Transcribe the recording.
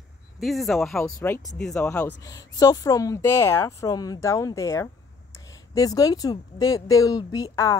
This is our house, right? This is our house. So from there, from down there, there's going to there will be a